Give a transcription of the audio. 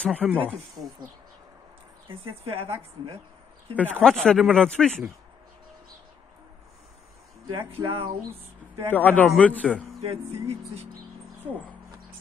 Noch immer. Dritte Strophe. Ist jetzt für Erwachsene. Kinder Jetzt quatscht er immer dazwischen. Der Klaus, der andere Mütze. Der zieht sich so.